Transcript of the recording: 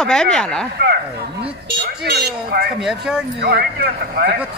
荞麦面了。哎，你这个吃面片你这个。